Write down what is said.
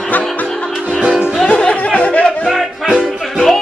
Must be a bad person because in all